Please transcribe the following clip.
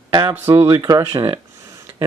Absolutely crushing it.